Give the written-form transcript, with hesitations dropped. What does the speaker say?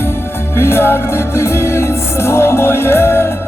Як дитинство моє.